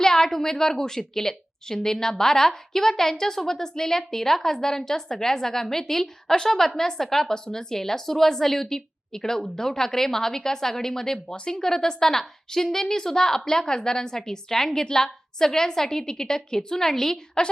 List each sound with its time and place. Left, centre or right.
0.0 s a woman's voice: centre
17.4 s a woman's voice: left